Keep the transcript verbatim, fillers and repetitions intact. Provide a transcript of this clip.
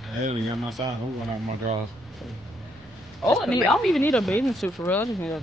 I ain't got my size. I'm going out with my drawers. Oh, I, need, I don't even need a bathing suit for real. I just need a